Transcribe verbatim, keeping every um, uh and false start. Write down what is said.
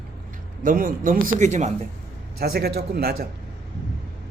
너무 너무 숙여지면 안 돼. 자세가 조금 낮아.